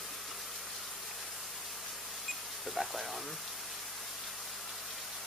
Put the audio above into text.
Put the backlight on.